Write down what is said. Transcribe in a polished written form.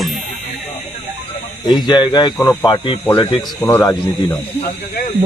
এই জায়গায় কোনো পার্টি পলিটিক্স, কোনো রাজনীতি নয়।